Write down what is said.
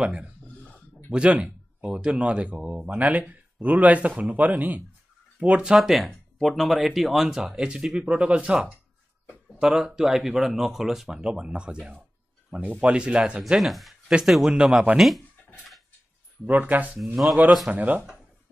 भनेर बुझ्यौ नि? हो, त्यो नदिएको हो भन्नाले रुल वाइज त खोल्नु पर्यो नि। पोर्ट छ त्यहाँ, port number 80 on छ, एचटिटिपी प्रोटोकल छ, तर त्यो आइपीबाट नखोलोस् भनेर भन्न खोजे हो। भनेको पोलिसी लागेको छ कि छैन? त्यस्तै विन्डोमा पनि ब्रोडकास्ट नगरोस् भनेर।